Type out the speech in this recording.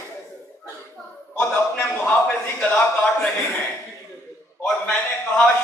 खुद अपने मुहाफिज ही गला काट रहे हैं। और मैंने कहा।